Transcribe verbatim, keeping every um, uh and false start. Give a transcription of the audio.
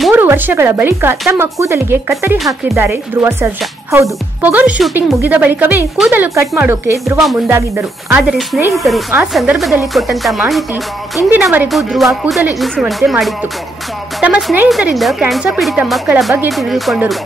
ಮೂರು ವರ್ಷಗಳ ಬಳಿಕ ತಮ್ಮ ಕೂದಲಿಗೆ ಕತ್ತರಿ ಹಾಕಿದ್ದಾರೆ ಧ್ರುವ ಸರ್ಜಾ. ಹೌದು, ಪೊಗರು ಶೂಟಿಂಗ್ ಮುಗಿದ ಬಳಿಕವೇ ಕೂದಲು ಕಟ್ ಮಾಡೋಕೆ ಧ್ರುವ ಮುಂದಾಗಿದ್ದರು. ಆದರೆ ಸ್ನೇಹಿತರು ಆ ಸಂದರ್ಭದಲ್ಲಿ ಕೊಟ್ಟಂತ ಮಾಹಿತಿ ಇಂದಿನವರೆಗೂ ಧ್ರುವ ಕೂದಲು ಇರಿಸುವಂತೆ ಮಾಡಿತ್ತು. ತಮ್ಮ ಸ್ನೇಹಿತರಿಂದ ಕ್ಯಾನ್ಸರ್ ಪೀಡಿತ ಮಕ್ಕಳ ಬಗ್ಗೆ ತಿಳಿದುಕೊಂಡರು.